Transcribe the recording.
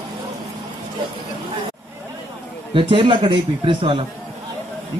చైర్లు అక్కడ అయిపోయి ప్రెస్ వాళ్ళకు.